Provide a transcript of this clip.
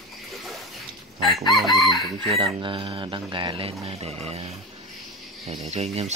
Rồi cũng lâu rồi mình cũng chưa đăng gà lên để cho anh em.